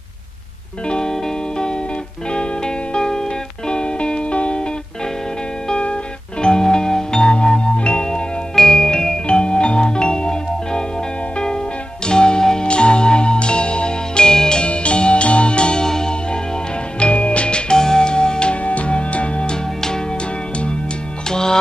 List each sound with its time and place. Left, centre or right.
0.8 s music: left
2.3 s music: left
6.4 s music: left
8.5 s music: centre
12.1 s music: left
12.6 s music: left
14.7 s music: left
15.8 s music: left
17.0 s music: left
17.7 s music: left
18.5 s music: left
19.5 s music: left
21.3 s music: left